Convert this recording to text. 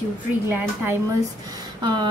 Pituitary gland, thymus,